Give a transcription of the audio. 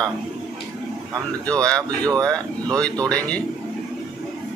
हम जो है अब जो है लोई तोड़ेंगे।